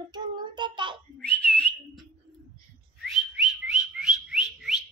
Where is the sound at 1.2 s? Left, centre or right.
Centre.